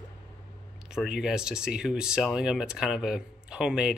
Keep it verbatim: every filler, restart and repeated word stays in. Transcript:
for you guys to see who's selling them. It's kind of a homemade.